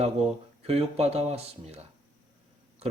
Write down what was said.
하고 교육받아 왔습니다.